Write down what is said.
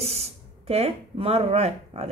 استمر. هذا.